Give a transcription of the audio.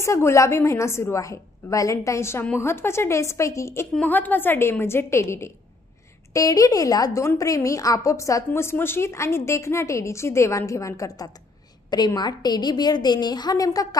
गुलाबी महिना सुरू आहे. व्हॅलेंटाईन्सच्या महत्त्वाच्या डेजपैकी एक महत्त्वाचा डे म्हणजे teddy day. Teddy डेला दोन प्रेमी आपापसात मुसमुशीत आणि देखण्या टेडीची देवाणघेवाण करतात. प्रेमात टेडी बिअर देणे हा नेमका